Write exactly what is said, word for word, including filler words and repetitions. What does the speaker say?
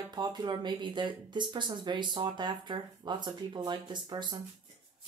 Popular, maybe that this person's very sought after. Lots of people like this person.